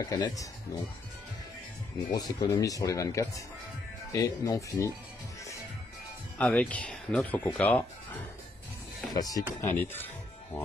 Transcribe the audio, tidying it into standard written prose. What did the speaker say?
Canette, donc une grosse économie sur les 24. Et non fini avec notre Coca classique 1 litre.